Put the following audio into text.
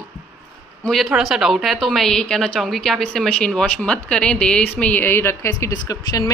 मुझे थोड़ा सा डाउट है, तो मैं यही कहना चाहूँगी कि आप इसे मशीन वॉश मत करें। दे इसमें यही रखा है इसकी डिस्क्रिप्शन में।